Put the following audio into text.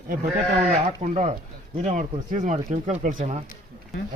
Bucket ಒಂದು ಹಾಕ್ಕೊಂಡು video ಮಾಡ್ಕೊಂಡು ಸೀಸ್ ಮಾಡಿ ಕೆಮಿಕಲ್ ಕಳ್ಸೋಣ.